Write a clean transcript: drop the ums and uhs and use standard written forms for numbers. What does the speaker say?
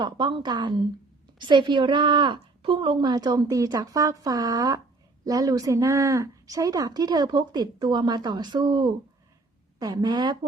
ราะป้องกัน เซฟิราพุ่งลงมาโจมตีจากฟากฟ้า และลูเซนาใช้ดาบที่เธอพกติดตัวมาต่อสู้ แต่แม้พ